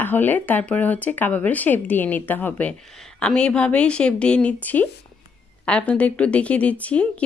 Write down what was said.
তাহলে তারপরে হচ্ছে কাবাবের শেপ দিয়ে নিতে হবে। আমি এভাবেই শেপ দিয়ে নিচ্ছি আর আপনাদের একটু দেখিয়ে দিচ্ছি।